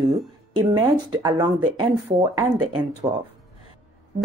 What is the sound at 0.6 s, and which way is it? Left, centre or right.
Speech, centre.